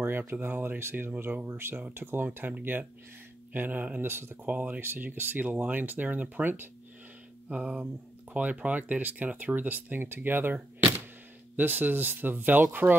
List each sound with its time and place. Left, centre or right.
0.3 s speech: right
7.4 s speech: right